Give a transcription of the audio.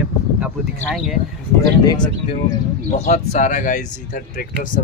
आपको दिखाएंगे। इधर देख सकते हो बहुत सारा गाइस इधर ट्रैक्टर सब।